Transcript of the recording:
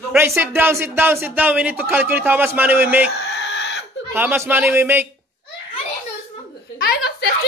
Right, sit down, sit down, sit down. We need to calculate how much money we make. How much money we make. I got 50.